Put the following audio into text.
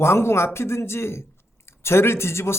왕궁 앞이든지 죄를 뒤집어.